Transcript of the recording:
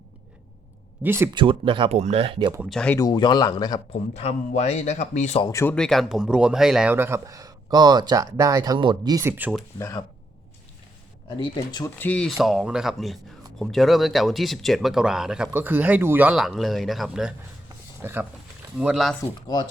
20 ชุดนะครับผมนะเดี๋ยวผมจะให้ดูย้อนหลังนะครับ ผมทำไว้นะครับมี 2 ชุดด้วยกันผมรวมให้แล้วนะครับ ก็จะได้ทั้งหมด 20 ชุดนะครับ อันนี้เป็นชุดที่ 2 นะครับนี่ผมจะเริ่มตั้งแต่วันที่ 17 มกรานะครับ ก็คือให้ดูย้อนหลังเลยนะครับนะครับ งวดล่าสุดก็